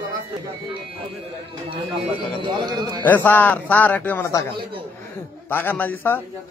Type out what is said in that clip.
এ sir, sir একটু মানে তাকান, তাকান না জি স্যার।